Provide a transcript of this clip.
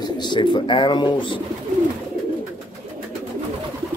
It's safe for animals.